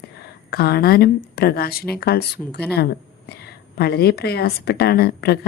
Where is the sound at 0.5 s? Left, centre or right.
Left.